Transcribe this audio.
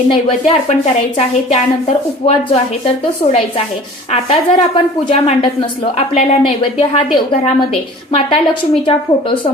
नैवेद्य अर्पण करायचा आहे. त्यानंतर उपवास जो आहे तर तो सोडायचा आहे. आता जर आपण पूजा मांडत नसलो, आपल्याला नैवेद्य हा देवघरामध्ये माता लक्ष्मीच्या फोटो.